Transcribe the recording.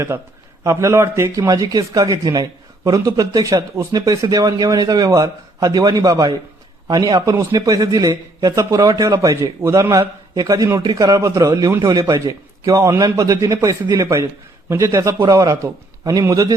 येतात. आपल्याला वाटते की माझी केस का घेतली नाही, परंतु प्रत्यक्षात उसने पैसे देवाणघेवाणीचा व्यवहार हा दिवाणी बाब आहे आणि आपण उसने पैसे दिले याचा पुरावा ठेवला पाहिजे. उदाहरणार्थ, एखादी नोटरी करारपत्र लिहून ठेवले पाहिजे किंवा ऑनलाईन पद्धतीने पैसे दिले पाहिजेत, म्हणजे त्याचा पुरावा राहतो आणि मुदती.